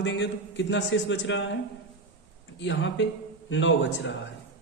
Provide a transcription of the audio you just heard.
देंगे तो कितना शेष बच रहा है, यहाँ पे 9 बच रहा है।